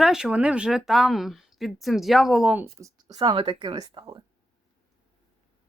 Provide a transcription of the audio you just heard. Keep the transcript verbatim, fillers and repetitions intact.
Що вони вже там під цим дьяволом саме такими стали.